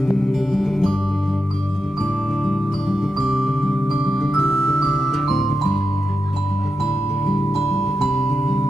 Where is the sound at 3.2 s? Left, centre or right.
Centre.